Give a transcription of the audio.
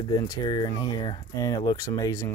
The interior in here, and it looks amazing.